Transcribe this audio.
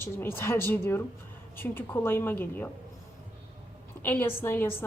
Çizmeyi tercih ediyorum. Çünkü kolayıma geliyor. El yazısına.